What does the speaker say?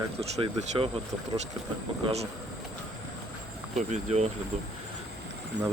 Як тут що і до чого, то трошки так покажу по відеогляду. На.